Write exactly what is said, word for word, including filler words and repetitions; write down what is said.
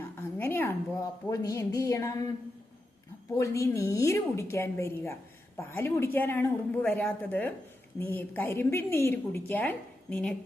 അങ്ങനെയാകുമ്പോൾ അപ്പോൾ നീ എന്ത് ചെയ്യണം? അപ്പോൾ നീ നീര് കുടിക്കാൻ വരിക. പാല് കുടിക്കാനാണ് ഉറുമ്പ് വരാത്തത്. നീ കരിമ്പിൻ നീര് കുടിക്കാൻ നിനക്ക്.